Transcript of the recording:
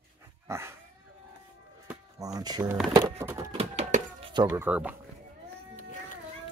Launcher. Silver curb.